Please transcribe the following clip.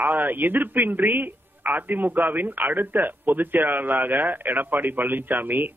எதிர்ப்பின்றி அதிமுகவின் அடுத்த பொதுச் செயலாளராக எடப்பாடி பழனிசாமி